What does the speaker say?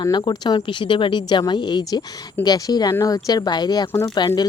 রান্না করছে আমার পিসিদের বাড়ির জামাই। এই যে গ্যাসেই রান্না হচ্ছে, আর বাইরে এখনও প্যান্ডেল।